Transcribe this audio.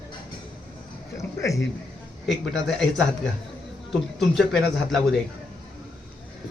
चांगलं आहे. एक मिनिट, आता ह्याचा हात घ्या. तुमच्या पेनाचा हात लागू द्या एक.